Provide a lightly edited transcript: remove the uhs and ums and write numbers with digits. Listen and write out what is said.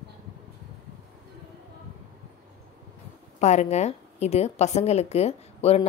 பாருங்க, இது பசங்களுக்கு ஒரு